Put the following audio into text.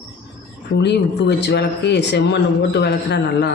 புளி உப்பு வச்சு விளக்கி செம்மண் போட்டு விளக்குனா நல்லா.